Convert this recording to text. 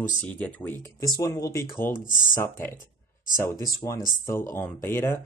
Cydia tweak. This one will be called Suptate. So this one is still on beta.